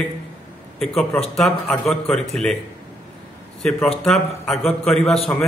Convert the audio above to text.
ଏକ ପ୍ରସ୍ତାବ ଆଗତ କରିଥିଲେ। ସେ ପ୍ରସ୍ତାବ ଆଗତ କରିବା ସମୟ।